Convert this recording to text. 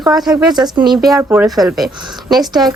করা থাকবে, জাস্ট নিবে আর পরে ফেলবে। নেক্সট।